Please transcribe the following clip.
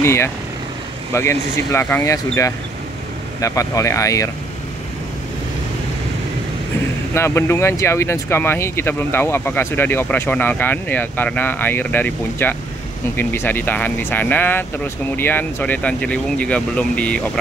Ini ya, bagian sisi belakangnya sudah dapat oleh air. Nah, bendungan Ciawi dan Sukamahi kita belum tahu apakah sudah dioperasionalkan ya, karena air dari puncak mungkin bisa ditahan di sana. Terus kemudian Sodetan Ciliwung juga belum